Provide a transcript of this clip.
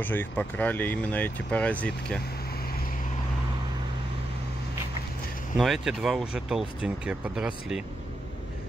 Тоже их покрали именно эти паразитки. Но эти два уже толстенькие, подросли.